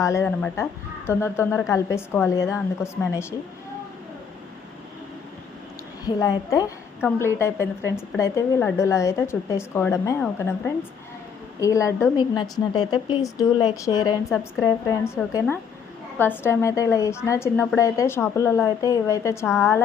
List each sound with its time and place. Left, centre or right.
0.0 s speech: centre
6.1 s speech: centre
11.6 s speech: centre
19.5 s a woman's voice: centre